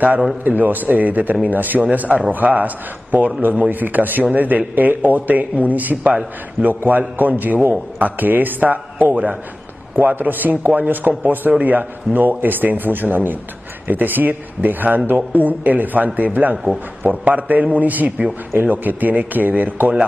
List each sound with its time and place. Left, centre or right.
0.4 s speech: right